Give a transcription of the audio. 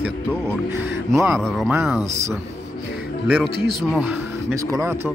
Attori, noir, romance, l'erotismo mescolato.